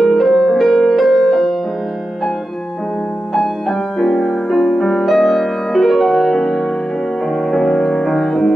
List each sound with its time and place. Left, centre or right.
0.0 s music: centre
4.0 s music: centre
7.5 s music: centre